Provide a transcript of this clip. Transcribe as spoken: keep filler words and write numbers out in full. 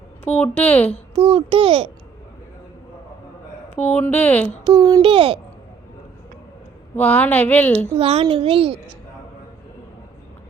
பூட்டு. பூட்டு. பூண்டு. பூண்டு. வானவில். வானவில்.